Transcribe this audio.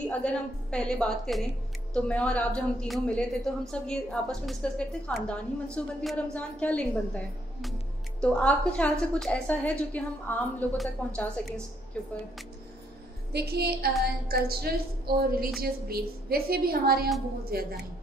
अगर हम पहले बात करें तो मैं और आप जब हम तीनों मिले थे तो हम सब ये आपस में डिस्कस करते, ख़ानदानी मनसूबाबंदी और रमज़ान क्या लिंक बनता है। तो आपके ख्याल से कुछ ऐसा है जो कि हम आम लोगों तक पहुंचा सकें इसके ऊपर? देखिए, कल्चरल और रिलीजियस बिलीफ वैसे भी हमारे यहाँ बहुत ज़्यादा है।